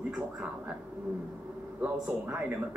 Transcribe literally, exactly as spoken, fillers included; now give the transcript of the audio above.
วิเคราะห์ข่าวฮะ เราส่งให้เนี่ยมัน